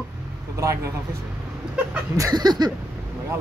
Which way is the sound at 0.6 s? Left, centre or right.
Right.